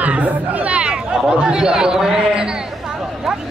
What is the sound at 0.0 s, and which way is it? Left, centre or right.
Speech, right.